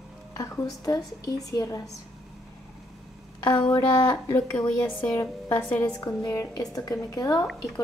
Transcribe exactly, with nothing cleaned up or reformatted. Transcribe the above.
Ajustas y cierras. Ahora lo que voy a hacer va a ser esconder esto que me quedó y